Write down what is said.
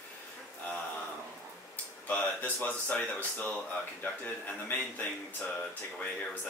But this was a study that was still conducted, and the main thing to take away here was that